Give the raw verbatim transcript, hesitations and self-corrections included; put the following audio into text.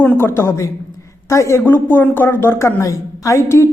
পূরণ করতে হবে, তাই এগুলো পূরণ করার দরকার নাই। IT.